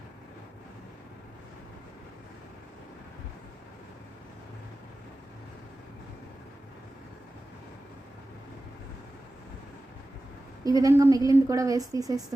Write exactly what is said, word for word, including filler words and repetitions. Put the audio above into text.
ఈ విధంగా మిగిలింది కూడా వేసి తీసేస్తున్నాను.